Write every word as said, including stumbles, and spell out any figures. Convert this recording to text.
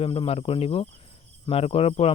আমরা মার্ক করে নিব। মার্ক করার পর।